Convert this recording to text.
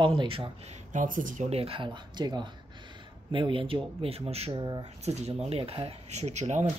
梆的一声，然后自己就裂开了。这个没有研究为什么是自己就能裂开，是质量问题。